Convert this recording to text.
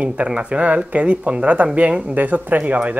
Internacional, que dispondrá también de esos 3 GB de